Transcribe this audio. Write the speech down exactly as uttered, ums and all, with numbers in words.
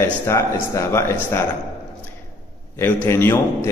Está, estaba, estará. Eu tenho.